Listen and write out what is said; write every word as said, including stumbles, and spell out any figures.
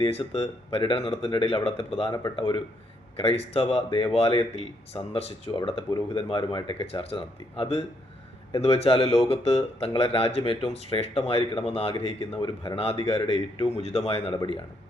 വിദേശത്ത് പര്യടനം നടത്തുന്നതിനിടയിൽ അവിടുത്തെ പ്രധാനപ്പെട്ട ഒരു ക്രൈസ്തവ ദേവാലയത്തിൽ സന്ദർശിച്ചു. അവിടുത്തെ പുരോഹിതന്മാരുമായിട്ടൊക്കെ ചർച്ച നടത്തി. അത് എന്ന് വെച്ചാൽ ലോകത്ത് തങ്ങളെ രാജ്യം ഏറ്റവും ശ്രേഷ്ഠമായിരിക്കണമെന്ന് ആഗ്രഹിക്കുന്ന ഒരു ഭരണാധികാരിയുടെ ഏറ്റവും ഉചിതമായ നടപടിയാണ്.